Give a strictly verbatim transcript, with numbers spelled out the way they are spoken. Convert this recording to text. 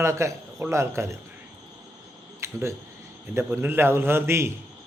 ഉള്ള ആൾക്കാർ ഉണ്ട്. എന്റെ പൊന്നിൽ രാഹുൽ ഗാന്ധി.